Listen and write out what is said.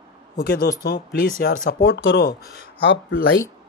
Okay दोस्तों, please यार support करो, आप लाइक।